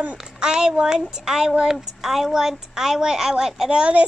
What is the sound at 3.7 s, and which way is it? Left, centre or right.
Speech, right.